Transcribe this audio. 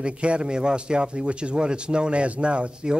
Academy of Osteopathy, which is what it's known as now. It's the